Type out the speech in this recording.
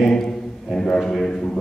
And graduated from